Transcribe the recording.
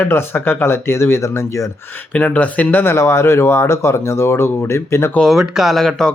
ഡ്രസ്സൊക്കെ കളക്ട് ചെയ്ത് വിതരണം ചെയ്യുമായിരുന്നു. പിന്നെ ഡ്രസ്സിന്റെ നിലവാരം ഒരുപാട് കുറഞ്ഞതോടുകൂടി പിന്നെ കോവിഡ് കാലഘട്ടമൊക്കെ.